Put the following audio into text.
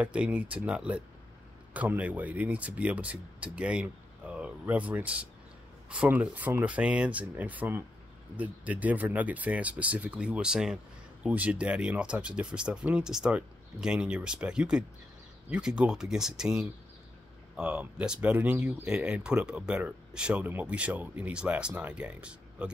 They need to not let come their way. They need to be able to gain reverence from the fans and from the Denver Nugget fans specifically, who are saying, who's your daddy and all types of different stuff. We need to start gaining your respect. You could go up against a team that's better than you and put up a better show than what we showed in these last 9 games.